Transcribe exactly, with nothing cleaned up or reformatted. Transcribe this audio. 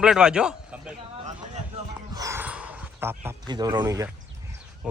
Complete વાજો. તાપ તાપ થઈ જવરાણું યાર.